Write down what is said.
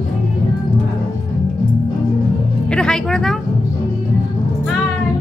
একটু হাই করে দাও।